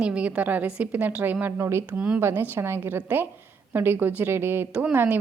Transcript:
ನೀವು ಈ ಥರ ರೆಸಿಪಿನ ಟ್ರೈ ಮಾಡಿ ನೋಡಿ, ತುಂಬಾ ಚೆನ್ನಾಗಿರುತ್ತೆ. ನೋಡಿ, ಗೊಜ್ಜು ರೆಡಿ ಆಯಿತು. ನಾನು.